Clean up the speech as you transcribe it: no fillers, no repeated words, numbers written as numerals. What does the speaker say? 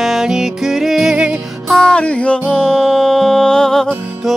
に来る春よ。